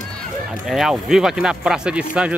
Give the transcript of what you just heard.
É ao vivo aqui na Praça de São José.